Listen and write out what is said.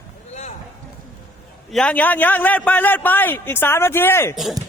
ยังยังยังเล่นไปเล่นไปอีก3 นาที